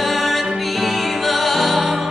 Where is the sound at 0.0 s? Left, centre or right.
Centre.